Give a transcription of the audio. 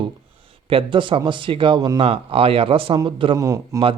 పెద్ద సమస్యగా ఉన్న ఆ ఎర్ర సముద్రము.